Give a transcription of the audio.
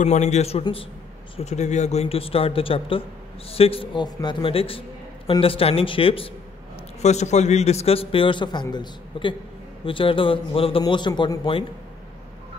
Good morning, dear students. So today we are going to start the chapter 6 of mathematics, understanding shapes. First of all, we will discuss pairs of angles, okay, which are the one of the most important point.